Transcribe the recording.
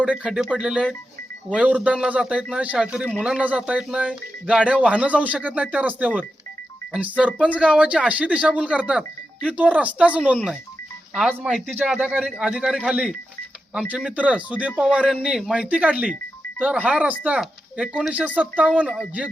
एवढे खड्डे पडलेले आहेत, वयोवृद्धांना जाता येत नाही, शाळकरी मुलांना जाता येत नाही, गाड्या वाहनं जाऊ शकत नाहीत त्या रस्त्यावर. आणि सरपंच गावाची अशी दिशाभूल करतात की तो रस्ताच नोंद नाही. आज माहितीच्या अधिकारी खाली आमचे मित्र सुधीर पवार यांनी माहिती काढली तर हा रस्ता 1957 जे.